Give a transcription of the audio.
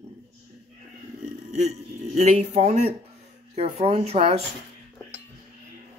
Leaf on it. Go throw in trash.